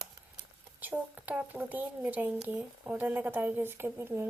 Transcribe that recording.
Çok tatlı değil mi rengi? Orada ne kadar gözüküyor bilmiyorum.